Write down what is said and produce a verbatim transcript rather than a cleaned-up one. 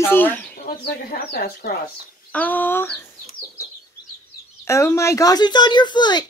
It looks like a half-ass cross. Oh. Oh my gosh, it's on your foot.